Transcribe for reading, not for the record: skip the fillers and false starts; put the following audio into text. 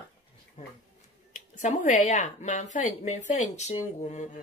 Sɛ mohwɛ yɛ a, memfa nkyene ngu mu.